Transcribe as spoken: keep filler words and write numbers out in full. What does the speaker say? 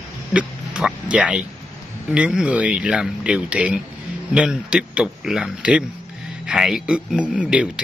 Đức Phật dạy, nếu người làm điều thiện nên tiếp tục làm thêm, hãy ước muốn điều thiện.